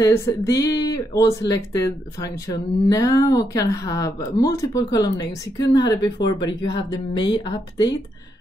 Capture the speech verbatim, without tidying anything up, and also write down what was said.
Says the all selected function now can have multiple column names. You couldn't have it before, but if you have the may update